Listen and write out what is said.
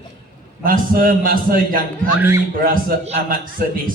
Masa-masa yang kami berasa amat sedih.